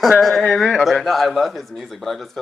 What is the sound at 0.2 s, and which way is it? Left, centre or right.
A man's voice, centre.